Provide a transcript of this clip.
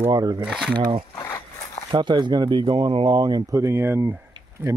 Water this. Now, Tatay is going to be going along and putting in.